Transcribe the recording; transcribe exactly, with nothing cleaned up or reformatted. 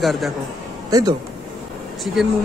দেখো, তাই তো? চিকেন।